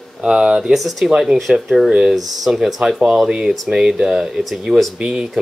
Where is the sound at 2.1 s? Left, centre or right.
Centre.